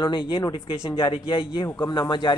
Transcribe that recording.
ने ये नोटिफिकेशन जारी किया, ये हुक्मनामा जारी।